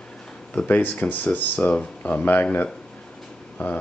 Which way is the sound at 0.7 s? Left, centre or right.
Left.